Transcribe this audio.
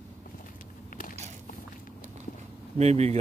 Maybe you